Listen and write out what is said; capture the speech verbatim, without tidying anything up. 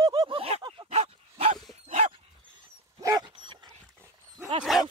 That's